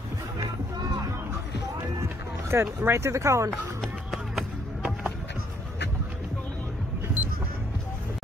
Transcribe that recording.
Good. Right through the cone.